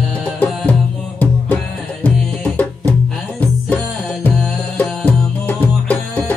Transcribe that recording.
Alaik, assalamu.